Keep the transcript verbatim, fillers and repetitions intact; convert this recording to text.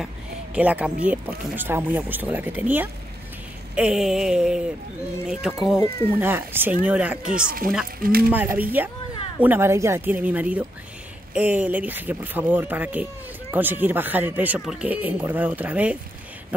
Que la cambié porque no estaba muy a gusto con la que tenía. Eh, me tocó una señora que es una maravilla, una maravilla la tiene mi marido. Eh, le dije que por favor, para que conseguir bajar el peso porque he engordado otra vez. No.